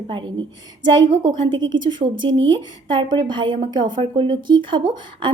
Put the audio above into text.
পারিনি। যাই হোক, ওখান থেকে কিছু সবজি নিয়ে তারপরে ভাই আমাকে অফার করলো কি খাবো।